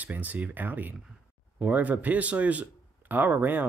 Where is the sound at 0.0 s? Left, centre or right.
Right.